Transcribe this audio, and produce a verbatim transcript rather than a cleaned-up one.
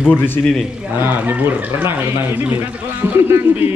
Nyebur di sini nih. Nah, nyebur, renang, renang. Ini bukan sekolah renang, Bi.